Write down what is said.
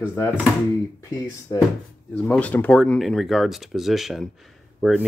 Because that's the piece that is most important in regards to position, where it